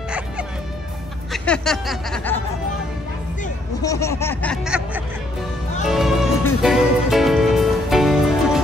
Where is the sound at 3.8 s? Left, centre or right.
Centre.